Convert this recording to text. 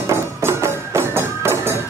(no speech)